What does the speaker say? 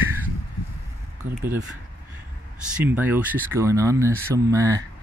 Got a bit of symbiosis going on. There's some